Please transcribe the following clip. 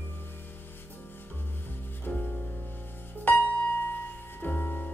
(no speech)